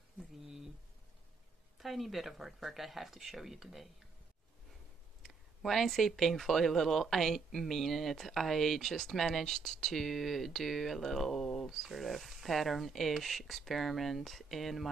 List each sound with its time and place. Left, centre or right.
1.8 s speech: centre
5.2 s speech: centre
11.3 s a sound: centre
11.7 s speech: centre